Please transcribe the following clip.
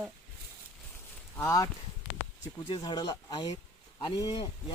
8 चिकूचे झाडं आहेत आणि.